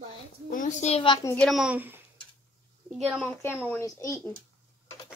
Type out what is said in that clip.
Let me see if I can get him on camera when he's eating.